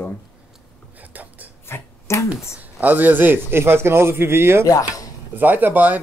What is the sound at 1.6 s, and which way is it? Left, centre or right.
Finger snapping, left.